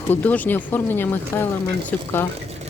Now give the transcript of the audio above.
Художнє оформлення Михайла Мандзюка.